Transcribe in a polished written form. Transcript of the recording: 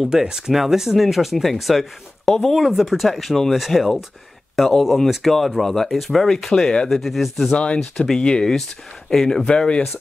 Disc. Now this is an interesting thing. So of all of the protection on this hilt, on this guard rather, it's very clear that it is designed to be used in various